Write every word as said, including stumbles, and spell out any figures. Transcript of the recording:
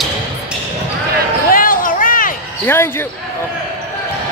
Will, all right. Behind you. Oh.